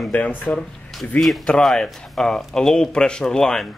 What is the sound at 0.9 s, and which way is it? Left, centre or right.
Speech, centre.